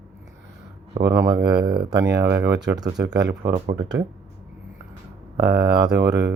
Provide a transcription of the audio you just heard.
அப்புறம் நமக்கு தனியாக வேக வச்சு எடுத்து வச்சு காலிஃப்ளவரை போட்டுட்டு அது ஒரு.